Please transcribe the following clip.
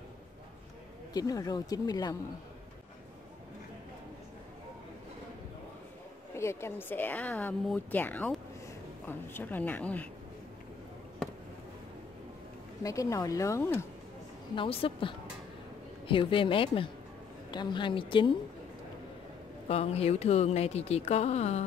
9,95 euro. Bây giờ Trâm sẽ mua chảo. Rất là nặng nè. Mấy cái nồi lớn nè, nấu súp nè, hiệu VMF nè, 129. Còn hiệu thường này thì chỉ có.